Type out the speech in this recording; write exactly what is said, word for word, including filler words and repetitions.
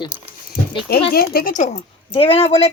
এই যে দেখেছো, দেবে না বলে।